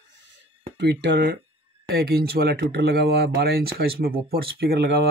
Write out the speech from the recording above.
Twitter 1 inch वाला Twitter लगा हुआ है, 12 इंच का इसमें वूफर स्पीकर लगा हुआ।